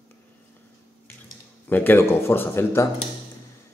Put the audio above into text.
Me quedo con Forja Celta.